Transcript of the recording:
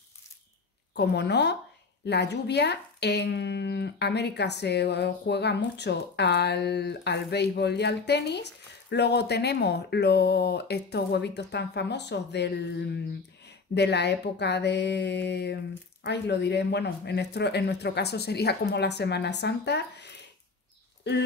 Como no, la lluvia. En América se juega mucho al béisbol y al tenis. Luego tenemos estos huevitos tan famosos de la época de... Ay, lo diré, bueno, en nuestro caso sería como la Semana Santa.